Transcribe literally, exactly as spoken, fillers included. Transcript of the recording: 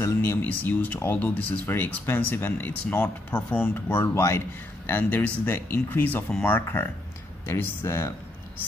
Selenium is used, although this is very expensive and it's not performed worldwide. And there is the increase of a marker. There is the